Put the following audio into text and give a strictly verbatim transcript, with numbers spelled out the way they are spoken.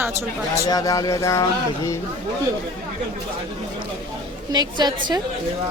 আঁচল পাচ্ছে। নেক্সট যাচ্ছে।